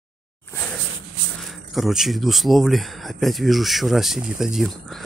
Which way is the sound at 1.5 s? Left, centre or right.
Centre.